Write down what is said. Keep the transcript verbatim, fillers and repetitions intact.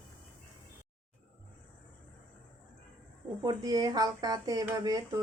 উপর দিয়ে হালকাতে এভাবে।